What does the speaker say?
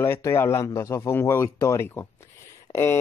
Les estoy hablando. Eso fue un juego histórico.